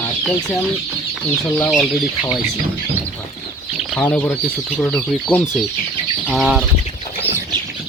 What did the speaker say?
আর calcium ইনশাল্লাহ already খাওয়াইছি, খাওয়ানোর পরে কিছু টুকরো টুকরি কমছে। আর।